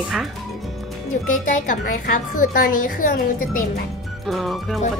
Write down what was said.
คะ อยู่ใกล้ๆกับไมค์ครับ คือตอนนี้เครื่องมันจะเต็มแล้ว อ๋อเครื่องมันก็